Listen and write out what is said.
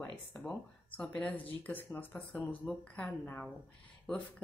Iguais, tá bom? São apenas dicas que nós passamos no canal. Eu vou ficando.